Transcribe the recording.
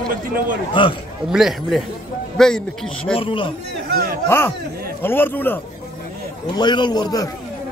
ما دينا والو. مليح مليح باين كي الورد ولا؟ ها الورد ولا؟ والله الا الورد.